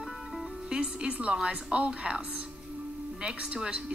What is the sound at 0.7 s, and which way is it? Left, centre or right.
Speech, right.